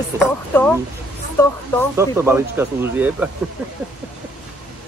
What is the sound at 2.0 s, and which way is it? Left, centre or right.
Speech, centre.